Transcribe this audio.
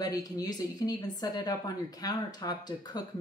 Anybody can use it. You can even set it up on your countertop to cook